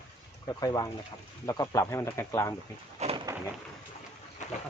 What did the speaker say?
ค่อยๆวางนะครับ แล้วก็ปรับให้มันตรงกลางๆแบบนี้อย่างเงี้ย แล้วก็